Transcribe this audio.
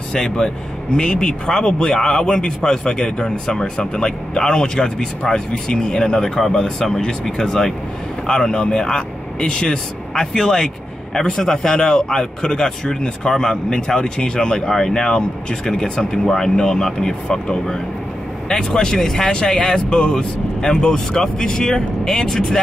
Say, but maybe, probably, I wouldn't be surprised if I get it during the summer or something. Like, I don't want you guys to be surprised if you see me in another car by the summer, just because, like, I don't know, man. It's just, I feel like ever since I found out I could have got screwed in this car, my mentality changed, and I'm like, all right, now I'm just gonna get something where I know I'm not gonna get fucked over. Next question is hashtag ask Bose and Bose scuffed this year? Answer to that.